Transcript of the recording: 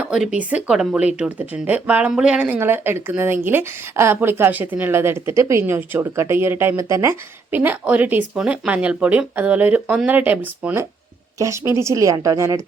ഒരു പീസ് കൊടംപുളി ഇട്ട് കൊടുത്തിട്ടുണ്ട്. വാളംപുളിയാണ് നിങ്ങൾ എടുക്കുന്നതെങ്കിൽ പുളിക്കാവശ്യത്തിനുള്ളത് എടുത്തിട്ട് പിഴിഞ്ഞൊഴിച്ച് കൊടുക്കട്ടെ ഈ ഒരു ടൈമിൽ തന്നെ. പിന്നെ 1 ടീസ്പൂണ് മഞ്ഞൾപ്പൊടിയും അതുപോലെ ഒരു 1.5 ടേബിൾ സ്പൂണ് കാശ്മീരി ചില്ലിയാണ് കേട്ടോ ഞാൻ.